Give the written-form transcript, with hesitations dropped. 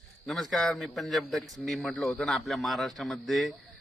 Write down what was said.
नमस्कार, मी पंजाब डख. मी म्हटलं होतं ना, आपल्या महाराष्ट्रामध्ये.